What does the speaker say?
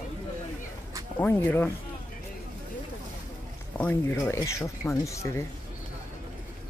10 euro. 10 euro eşofman üstleri.